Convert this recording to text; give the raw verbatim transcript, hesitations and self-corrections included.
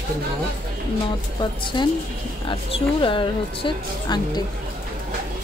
নথ পাচ্ছেন আর চূড় আর হচ্ছে আংটি।